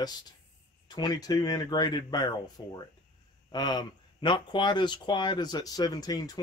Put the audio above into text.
22 integrated barrel for it. Not quite as quiet as that 1720.